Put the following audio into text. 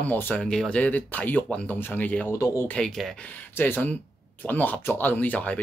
樂上嘅或者一啲體育運動上嘅嘢，我都 OK 嘅，即係想揾我合作啦。總之就係俾。